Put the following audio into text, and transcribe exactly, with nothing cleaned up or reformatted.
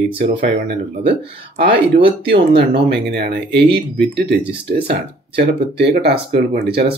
Eight zero five വണ്ണിലുള്ളത്. ആ ഇരുപത്തി ഒന്ന് എണ്ണവും എങ്ങനെയാണ്? Eight bit registers ആണ്. ചില പ്രത്യേക ടാസ്കുകൾക്ക് വേണ്ടി, ചില.